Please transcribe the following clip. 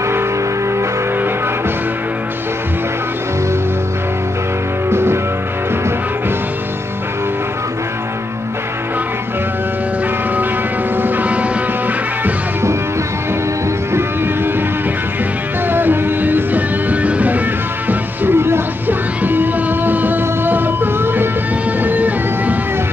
Streetlights shining up from the gutter.